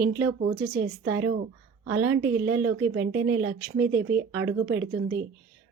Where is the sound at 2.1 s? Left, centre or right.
Right.